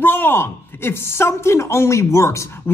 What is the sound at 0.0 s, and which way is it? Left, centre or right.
A woman's voice, left.